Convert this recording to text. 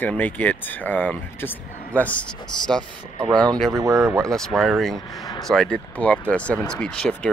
Gonna make it just less stuff around everywhere, less wiring. So I did pull off the 7-speed shifter.